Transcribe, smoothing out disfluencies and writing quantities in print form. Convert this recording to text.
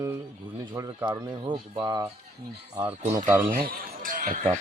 ঘূর্ণিঝড়ের কারণে হোক বা আর কোনো কারণে হোক একটা।